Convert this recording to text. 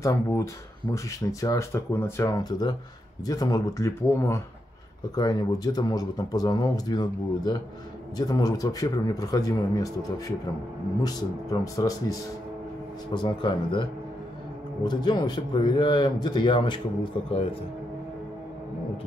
Там будет мышечный тяж такой натянутый, да. Где-то, может быть, липома какая-нибудь, где-то, может быть, там позвонок сдвинут будет, да. Где-то, может быть, вообще прям непроходимое место, вот вообще прям мышцы прям срослись с позвонками, да. Вот идем и все проверяем, где-то ямочка будет какая-то. Ну, вот.